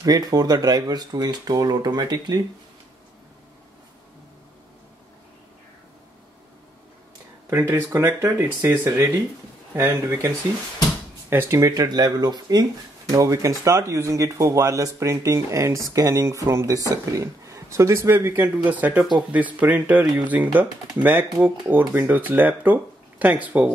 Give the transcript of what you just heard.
Wait for the drivers to install automatically. Printer is connected, it says ready, and we can see estimated level of ink. Now we can start using it for wireless printing and scanning from this screen. So this way we can do the setup of this printer using the MacBook or Windows laptop. Thanks for watching.